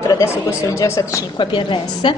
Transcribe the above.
Adesso questo è il Geosat 5 PRS.